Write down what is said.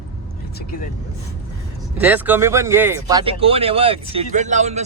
चुकी झाली. जयेश, कमी पण घे. पाठी कोण आहे बघ, सीट बेल्ट लावून.